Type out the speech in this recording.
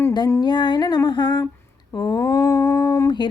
ధన్యాయ నమః. ఓం.